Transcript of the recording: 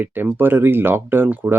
Temporary lockdown ಕೂಡ.